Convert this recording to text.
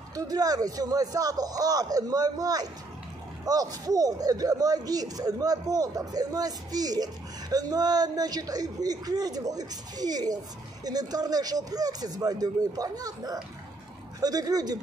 To drive through my subtle art and my might, art sport and my gifts and my contacts and my spirit and my, значит, incredible experience in international practice, by the way, понятно? Это люди.